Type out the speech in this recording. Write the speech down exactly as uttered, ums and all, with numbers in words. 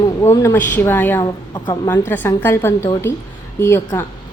ఓం నమ శివాయ ఒక మంత్ర సంకల్పంతో ఈ యొక్క.